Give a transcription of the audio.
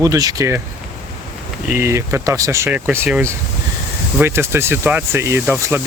Вудочки і питався, що якось його вийти з тої ситуації, і дав слабі.